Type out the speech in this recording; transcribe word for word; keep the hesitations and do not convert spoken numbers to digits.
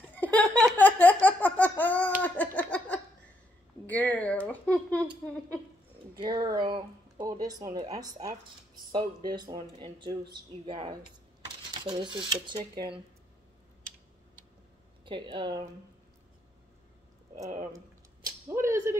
Girl. Girl. Oh, this one, I, I soaked this one in juice, you guys. So this is the chicken. Okay, um, um, what is it?